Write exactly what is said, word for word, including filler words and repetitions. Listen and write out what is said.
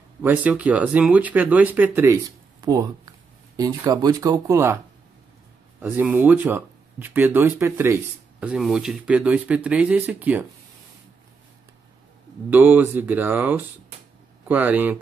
Vai ser o quê? Ó? Azimuth P dois, P três. Porra, a gente acabou de calcular. Azimuth, ó, de P dois, P três. Azimuth de P dois, P três é esse aqui, ó. doze graus, quarenta.